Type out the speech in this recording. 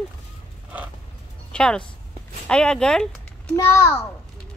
Charles, are you a girl? No.